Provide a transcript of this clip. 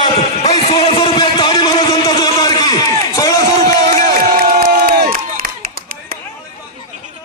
भाई 1600 रुपए ताड़ी मारो जनता जोरदार की, 1600 रुपए हो गए।